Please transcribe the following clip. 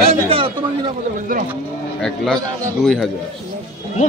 1,02,000।